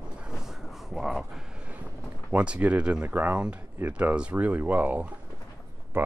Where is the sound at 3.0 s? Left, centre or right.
Right.